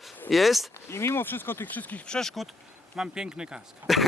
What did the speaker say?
Jest. I mimo wszystko tych wszystkich przeszkód mam piękny kask.